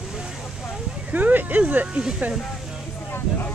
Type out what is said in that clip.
Who is it even?